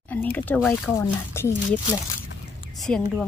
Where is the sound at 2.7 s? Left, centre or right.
Centre.